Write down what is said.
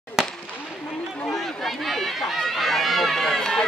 Non mi entra niente in tasca.